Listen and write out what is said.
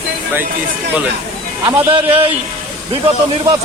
ভাই কি বলেন? আমাদের এই বিগত নির্বাচন।